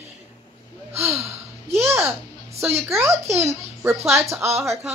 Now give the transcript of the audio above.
Yeah. So your girl can reply to all her comments.